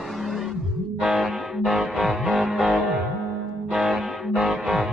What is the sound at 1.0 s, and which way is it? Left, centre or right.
Music, centre.